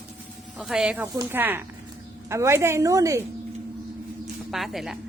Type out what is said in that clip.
โอเค ขอบคุณค่ะ เอาไปไว้ในนู่นดิ ป๊าเสร็จแล้ว